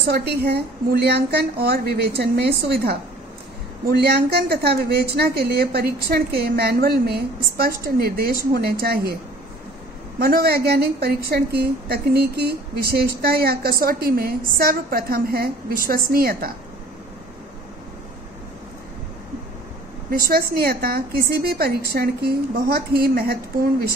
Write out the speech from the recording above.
कसौटी है मूल्यांकन और विवेचन में सुविधा। मूल्यांकन तथा विवेचना के लिए परीक्षण के मैनुअल में स्पष्ट निर्देश होने चाहिए। मनोवैज्ञानिक परीक्षण की तकनीकी विशेषता या कसौटी में सर्वप्रथम है विश्वसनीयता। विश्वसनीयता किसी भी परीक्षण की बहुत ही महत्वपूर्ण।